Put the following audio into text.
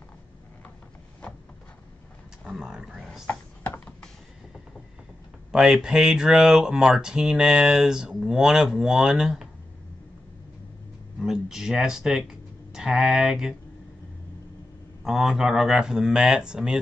I'm not impressed. By Pedro Martinez, 1 of 1. Majestic tag. On card autograph for the Mets. I mean,